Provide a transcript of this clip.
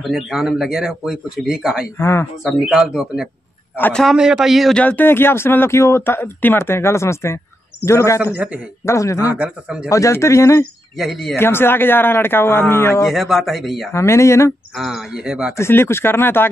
अपने ध्यान में लगे रहो, कोई कुछ भी कहा, हाँ, सब निकाल दो अपने। अच्छा, हमें ये बताइए, वो जलते हैं कि आपसे, मतलब कि वो टी मारते हैं, गलत समझते हैं जो लोग गलत समझते हैं, गलत समझते हैं। हाँ, गलत समझते और जलते भी है ना, यही लिए कि हमसे आगे जा रहा है लड़का, वो आदमी। यह बात है भैया। हाँ, मैंने ये ना, हाँ, यह बात। इसलिए कुछ करना है तो आगे।